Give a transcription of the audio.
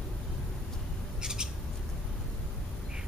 (no speech)